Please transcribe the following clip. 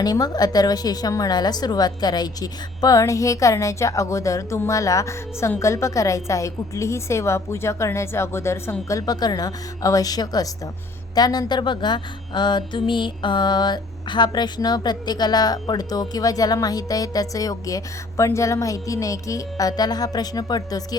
आणि मग अथर्वशीर्षम म्हणायला सुरुवात करायची. पण हे करण्याच्या अगोदर तुम्हाला संकल्प करायचा आहे. कुठलीही सेवा पूजा करण्याच्या अगोदर संकल्प करणं आवश्यक असतं. त्यानंतर बघा, तुम्ही हा प्रश्न प्रत्येकाला पडतो किंवा ज्याला माहीत आहे त्याचं योग्य आहे, पण ज्याला माहिती नाही की त्याला हा प्रश्न पडतोच की.